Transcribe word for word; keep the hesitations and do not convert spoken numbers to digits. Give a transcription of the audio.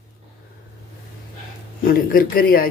ನೋಡಿ, ಗರ್ಗರಿಯಾಗಿ.